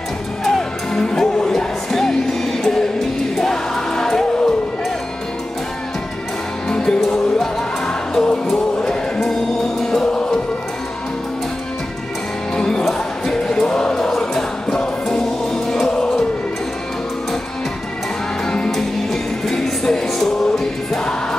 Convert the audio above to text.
Voy a escribir en mi diario que voy vagando por el mundo. Ay, qué dolor tan profundo, vivir triste y solitario.